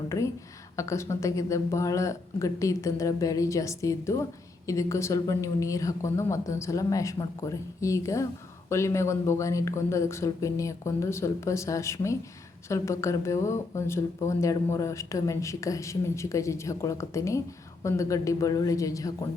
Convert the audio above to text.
ನೋಡಿರಿ. ಅಕಸ್ಮಾತಾಗಿ ಇದು ಭಾಳ ಗಟ್ಟಿ ಇತ್ತಂದ್ರೆ, ಬ್ಯಾಳೆ ಜಾಸ್ತಿ ಇದ್ದು, ಇದಕ್ಕೆ ಸ್ವಲ್ಪ ನೀವು ನೀರು ಹಾಕ್ಕೊಂಡು ಮತ್ತೊಂದು ಸಲ ಮ್ಯಾಶ್ ಮಾಡ್ಕೊರಿ. ಈಗ ಒಲೆ ಮ್ಯಾಗ ಒಂದು ಬೋಗಾನಿ ಇಟ್ಕೊಂಡು ಅದಕ್ಕೆ ಸ್ವಲ್ಪ ಎಣ್ಣೆ ಹಾಕ್ಕೊಂಡು, ಸ್ವಲ್ಪ ಸಾಸ್ವೆ, ಸ್ವಲ್ಪ ಕರಿಬೇವು, ಒಂದು ಸ್ವಲ್ಪ ಒಂದು ಎರಡು ಮೂರು ಅಷ್ಟು ಮೆಣ್ಸಿನ್ಕಾಯಿ, ಹಸಿ ಮೆಣ್ಸಿನ್ಕಾಯಿ ಜಜ್ಜಿ ಹಾಕ್ಕೊಳಕತ್ತೀನಿ. ಒಂದು ಗಡ್ಡಿ ಬೆಳ್ಳುಳ್ಳಿ ಜಜ್ಜಿ ಹಾಕ್ಕೊಂಡು.